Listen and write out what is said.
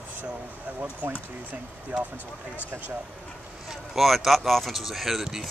So at what point do you think the offense will, I guess, catch up? Well, I thought the offense was ahead of the defense.